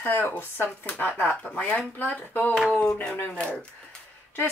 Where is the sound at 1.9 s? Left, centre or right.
Left.